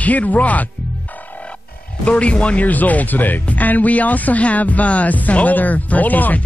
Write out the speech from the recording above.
Kid Rock, 31 years old today. And we also have some other birthdays. Hold on.